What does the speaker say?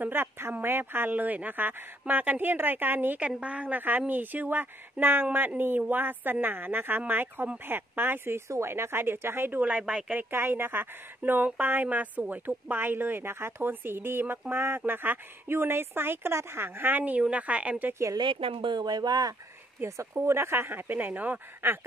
สำหรับทำแม่พันธุ์เลยนะคะ มากันที่รายการนี้กันบ้างนะคะ มีชื่อว่านางมณีวาสนานะคะ ไม้ compact ป้ายสวยๆนะคะ เดี๋ยวจะให้ดูลายใบใกล้ๆนะคะ น้องป้ายมาสวยทุกใบเลยนะคะ โทนสีดีมากๆนะคะ อยู่ในไซส์กระถาง 5 นิ้วนะคะ แอมจะเขียนเลข number ไว้ว่า เดี๋ยวสักครู่นะคะ หายไปไหนเนาะอ่ะ